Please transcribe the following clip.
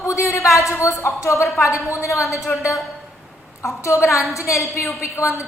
പുതിയൊരു batch course October 13-ന് വന്നിട്ടുണ്ട്. October 5-ന് LP UPക്ക്.